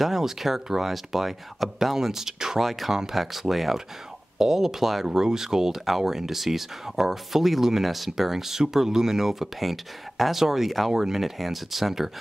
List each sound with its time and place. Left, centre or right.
0.0 s speech: centre
2.6 s speech: centre
2.9 s speech: centre
3.2 s speech: centre
5.0 s speech: centre